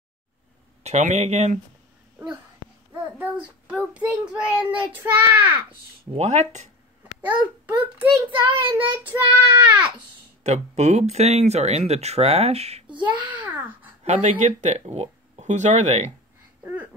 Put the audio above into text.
Tell me again. No, those boob things were in the trash. What? Those boob things are in the trash. The boob things are in the trash? Yeah. How'd they get there? Whose are they?